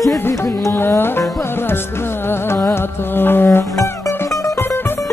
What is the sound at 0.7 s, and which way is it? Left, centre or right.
Music, left.